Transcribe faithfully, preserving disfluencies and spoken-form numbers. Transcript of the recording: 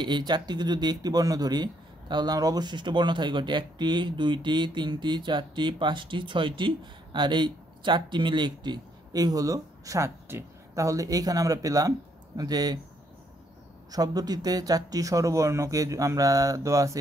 এই চারটিকে যদি একটি বর্ণ ধরি তাহলে আমরা অবশিষ্ট বর্ণ থাকে কয়টি? একটি, দুইটি, তিনটি, চারটি, পাঁচটি, ছয়টি, আর এই চারটি মিলে একটি, এই হলো সাতটি। তাহলে এইখানে আমরা পেলাম যে শব্দটিতে চারটি স্বরবর্ণকে আমরা দেওয়া আছে।